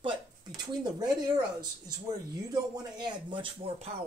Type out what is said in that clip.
But between the red arrows is where you don't want to add much more power.